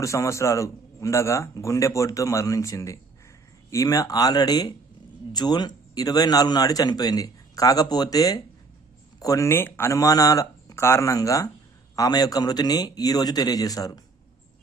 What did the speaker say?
సంవత్సరాలు ఉండగా గుండెపోటుతో మరణించింది. ఈమె ఆల్రెడీ జూన్ 24 నాడు చనిపోయింది. కాకపోతే కొన్ని అనుమానాల కారణంగా ఆమె యొక్క మృతిని ఈరోజు తెలియజేశారు.